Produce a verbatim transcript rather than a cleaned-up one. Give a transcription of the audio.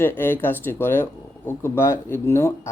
এই কাজটি করে উকবা ইবনু।